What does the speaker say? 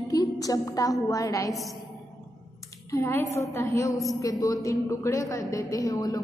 कि चपटा हुआ राइस होता है, उसके 2-3 टुकड़े कर देते हैं वो लोग।